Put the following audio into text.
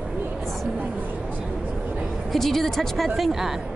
Could you do the touchpad thing?